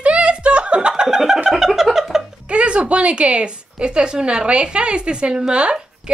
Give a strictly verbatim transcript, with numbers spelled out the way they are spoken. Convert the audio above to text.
Esto? ¿Qué se supone que es? ¿Esta es una reja? ¿Este es el mar?